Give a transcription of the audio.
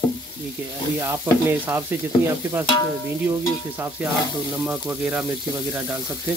ठीक है, अभी आप अपने हिसाब से जितनी आपके पास भिंडी होगी उस हिसाब से आप नमक वगैरह मिर्ची वगैरह डाल सकते हैं।